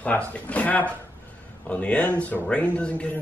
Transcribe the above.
Plastic cap on the end so rain doesn't get in.